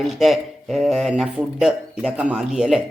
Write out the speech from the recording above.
രാവിലത്തെ പിന്നെ ഫുഡ് ഇതൊക്കെ മതി അല്ലേ.